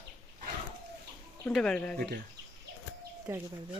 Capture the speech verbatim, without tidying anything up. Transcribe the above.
কোনটা পারবে আগে? এটা। এটা আগে পারবে।